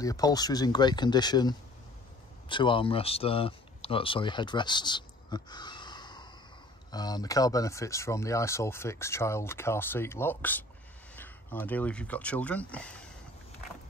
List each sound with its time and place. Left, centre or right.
0.0 s speech: centre